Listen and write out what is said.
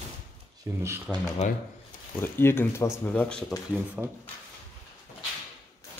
Hier eine Schreinerei oder irgendwas, eine Werkstatt auf jeden Fall.